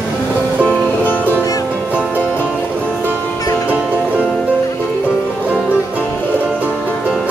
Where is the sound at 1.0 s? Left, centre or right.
Left.